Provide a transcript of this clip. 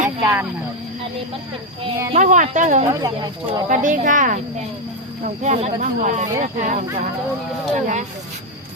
อาจารย์น่ะ มาหอดเตอเหิงสวัสดีค่ะ น้องแพนมาหอดแล้วเด้อพี่น้องค่ะ